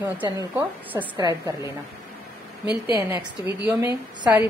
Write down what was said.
Channel को subscribe कर लेना। मिलते हैं नेक्स्ट वीडियो में। सारी।